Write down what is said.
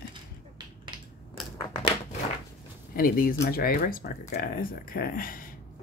I need to use my dry erase marker, guys. Okay.